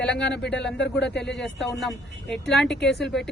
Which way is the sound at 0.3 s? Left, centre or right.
Left.